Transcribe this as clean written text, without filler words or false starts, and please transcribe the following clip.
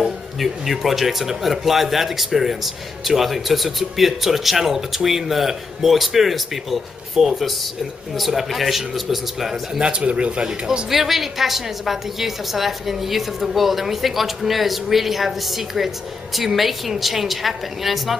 New projects and apply that experience to, I think, to be a sort of channel between the more experienced people for this in this sort of application and this business plan, and that's where the real value comes. Well, we're really passionate about the youth of South Africa and the youth of the world, and we think entrepreneurs really have the secret to making change happen. You know, it's not